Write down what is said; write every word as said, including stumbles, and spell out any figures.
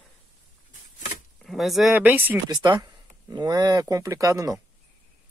Mas é bem simples, tá? Não é complicado não.